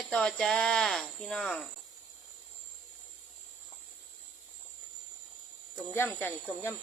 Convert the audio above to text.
ต่อจ้า พี่น้อง ต้มยำจ้านี่ต้มยำ